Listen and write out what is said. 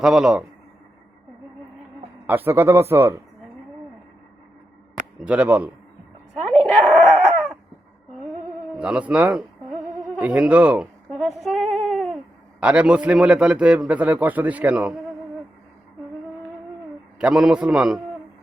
কথা বলো। আসছো কত বছর? জোরে বল। জানি না। জানোস না? তুই হিন্দু? আরে মুসলিম হলে তাহলে তুই বেচারে কষ্ট দিস কেন? কেমন মুসলমান?